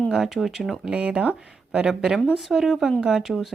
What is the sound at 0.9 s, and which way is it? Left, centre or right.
Speech, right.